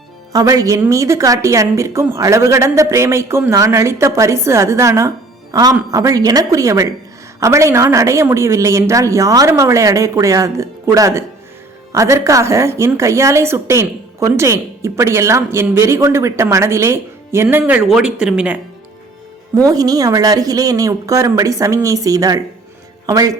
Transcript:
அவள் என் மீது காட்டிய அன்பிற்கும் அளவு கடந்த பிரேமைக்கும் நான் அளித்த பரிசு அதுதானா? ஆம், அவள் எனக்குரியவள். அவளை நான் அடைய முடியவில்லை என்றால் யாரும் அவளை அடையக்கூடாது. அதற்காக என் கையாலே சுட்டேன், கொன்றேன். இப்படியெல்லாம் என் வெறி கொண்டு விட்ட மனதிலே எண்ணங்கள் ஓடித் திரும்பின. மோகினி அவள் அருகிலே என்னை உட்காரும்படி சமிஞ்ஞை செய்தாள். அவள்